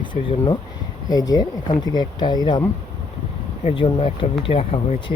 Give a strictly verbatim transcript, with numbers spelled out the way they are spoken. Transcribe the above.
জন্য। এই যে এখান থেকে একটা ইরাম এর জন্য একটা রুটি রাখা হয়েছে।